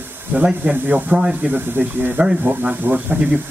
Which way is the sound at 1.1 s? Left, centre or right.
Centre.